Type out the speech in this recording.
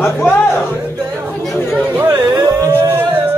À poil.